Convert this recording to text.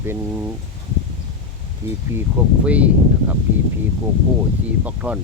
เป็น TP Coffee นะครับ TP โกโก้ Sea Buckthorn.